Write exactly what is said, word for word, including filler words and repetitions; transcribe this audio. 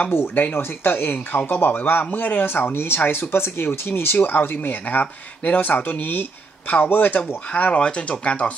บุไดโนเซกเตอร์เองเขาก็บอกไว้ว่าเมื่อไดโนเสาร์นี้ใช้ super skill ที่มีชื่อ Ultimate นะครับไดโนเสาร์ตัวนี้ power จะบวก ห้าร้อย จนจบการต่อ